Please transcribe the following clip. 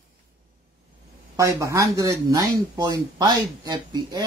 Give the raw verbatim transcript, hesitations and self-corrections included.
five hundred nine point five F P S.